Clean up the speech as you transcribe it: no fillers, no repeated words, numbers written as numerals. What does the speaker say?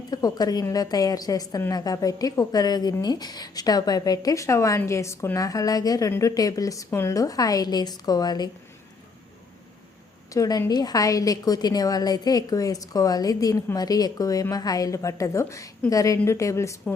Cooker గిన్నెలో తయారు చేస్తున్నా కాబట్టి కుక్కర్ గిన్నె స్టవ్ పై పెట్టి స్టవ్ ఆన్ చేసుకున్నా. అలాగే 2 టేబుల్ స్పూన్లు ఆయిల్ వేసుకోవాలి. చూడండి, ఆయిల్ ఎక్కువ తినే వాళ్ళైతే ఎక్కువ వేసుకోవాలి. దీనికి మరీ ఎక్కువ ఏమో ఆయిల్ పట్టదు. ఇంకా 2 టేబుల్ స్పూన్.